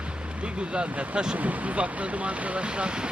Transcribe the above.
Bir güzel de taşımı tuzakladım arkadaşlar.